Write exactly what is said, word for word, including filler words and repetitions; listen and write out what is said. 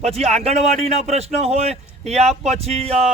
પછી આંગણવાડીના પ્રશ્ન હોય યા પછી.